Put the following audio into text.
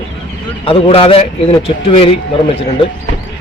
അതുകൂടാതെ ഇതിന് ചുറ്റുവേലി നിർമ്മിച്ചിട്ടുണ്ട്.